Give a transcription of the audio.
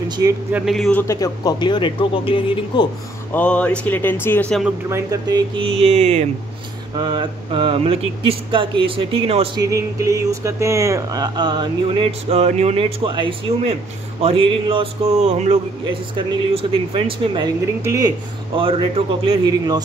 Differentiate करने के लिए यूज़ होता है कॉक्लियर और रेट्रोकॉक्लियर हियरिंग को। और इसकी लेटेंसी से हम लोग डिटरमाइन करते हैं कि ये मतलब कि किसका केस है, ठीक है ना। और स्क्रीनिंग के लिए यूज़ करते हैं नियोनेट्स को आईसीयू में, और हियरिंग लॉस को हम लोग एसेस करने के लिए यूज़ करते हैं इन्फेंट्स में मैलिंगरिंग के लिए, और रेट्रोकॉक्लियर हियरिंग लॉस।